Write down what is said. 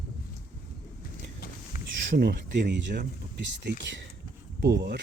Şunu deneyeceğim. Bu pislik. Bu var.